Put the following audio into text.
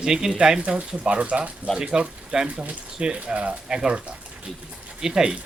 Check in টাইমটা হচ্ছে 12টা, check out টাইমটা হচ্ছে 11টা। এটাই।